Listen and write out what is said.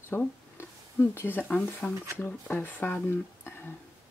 So, und diese Anfangsfaden.